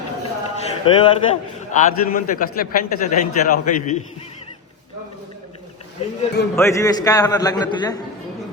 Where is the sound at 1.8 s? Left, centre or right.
Left.